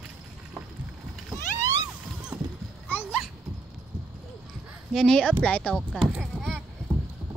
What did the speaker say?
Jenny úp lại tuột rồi.